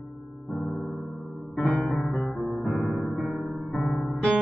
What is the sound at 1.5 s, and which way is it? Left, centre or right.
Music, left.